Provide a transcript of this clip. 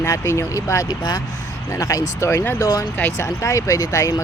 Natin yung iba, di ba? Na naka-in-store na doon. Kahit saan tayo, pwede tayo.